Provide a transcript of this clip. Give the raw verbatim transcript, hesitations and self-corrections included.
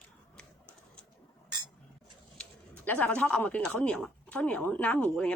แล้วสาก็ชอบเอามากินกับข้าวเหนียวอะข้าวเหนียวน้ำหมูอะไรเงี้ย